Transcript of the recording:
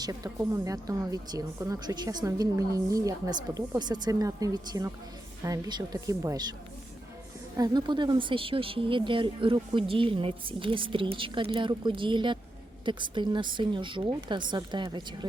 Ще в такому м'ятному відтінку. Ну, якщо чесно, він мені ніяк не сподобався, цей м'ятний відтінок, а більше в такий беж. Ну, подивимося, що ще є для рукодільниць. Є стрічка для рукоділля, текстильна синьо-жовта за 9 гривень.